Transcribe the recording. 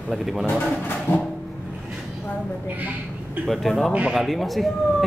Lagi di mana, Pak? Warung Mbak Denok. Mbak Denok apa Mbak Kalima sih?